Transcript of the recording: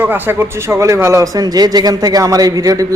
আশা করছি সকলেই ভালো আছেন। যে যেখান থেকে আমার এই ভিডিওটি।